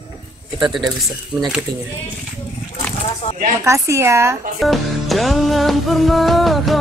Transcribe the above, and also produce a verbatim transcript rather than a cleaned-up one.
Kita tidak bisa menyakitinya. Makasih ya. Jangan pernah.